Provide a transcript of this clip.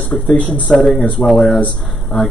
Expectation setting, as well as